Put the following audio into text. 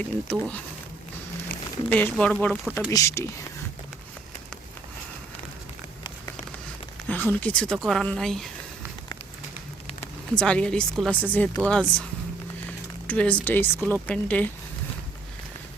কিন্তু বেশ বড় বড় ফোঁটা বৃষ্টি। এখন কিছু তো করার নাই। জারিয়ার স্কুল আছে যেহেতু আজ Tuesday school open day.